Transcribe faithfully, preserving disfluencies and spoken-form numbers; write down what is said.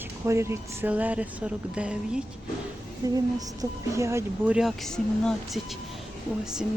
Корінь селери сорок дев'ять, дев'яносто п'ять, буряк сімнадцять, вісімдесят.